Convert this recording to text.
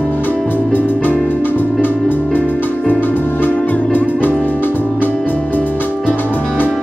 (no speech)